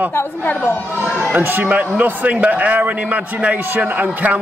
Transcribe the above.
That was incredible. And she met nothing but air and imagination and can.